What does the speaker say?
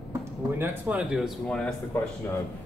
What we next want to do is we want to ask the question of,